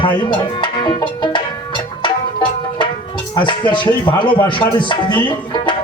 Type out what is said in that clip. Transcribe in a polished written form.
খাই না। আজকে সেই ভালোবাসার স্ত্রী।